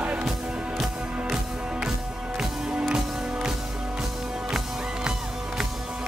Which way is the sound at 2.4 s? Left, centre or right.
Centre.